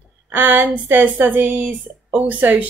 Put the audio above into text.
And their studies also